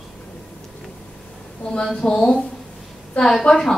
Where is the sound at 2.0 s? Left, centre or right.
Centre.